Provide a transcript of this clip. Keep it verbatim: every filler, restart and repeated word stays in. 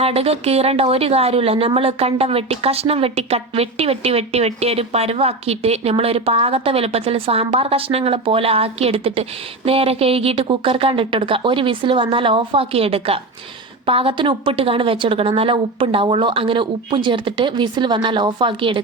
നടുക കീറേണ്ട ഒരു കാര്യമില്ല. നമ്മൾ കണ്ടം വെട്ടി കഷ്ണം വെട്ടി വെട്ടി വെട്ടി വെട്ടി വെട്ടി ഒരു പരുവാക്കിയിട്ട് നമ്മളൊരു പാകത്തെ വലുപ്പത്തിൽ സാമ്പാർ കഷ്ണങ്ങളെ പോലെ ആക്കിയെടുത്തിട്ട് നേരെ കഴുകിയിട്ട് കുക്കർ കണ്ടിട്ടെടുക്കുക. ഒരു വിസിൽ വന്നാൽ ഓഫാക്കി എടുക്കുക. പാകത്തിന് ഉപ്പിട്ട് കാണ് വെച്ചെടുക്കണം, നല്ല ഉപ്പുണ്ടാവുള്ളൂ. അങ്ങനെ ഉപ്പും ചേർത്തിട്ട് വിസിൽ വന്നാൽ ഓഫാക്കി എടുക്കുക.